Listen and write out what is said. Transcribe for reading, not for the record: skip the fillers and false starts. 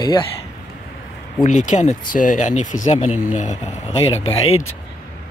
واللي كانت يعني في زمن غير بعيد.